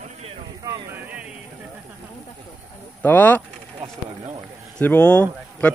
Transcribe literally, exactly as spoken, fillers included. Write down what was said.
Ça va? Ah, ça va bien, ouais. C'est bon? Prêt.